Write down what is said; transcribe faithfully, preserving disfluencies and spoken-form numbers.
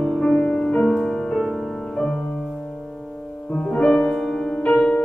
(no speech)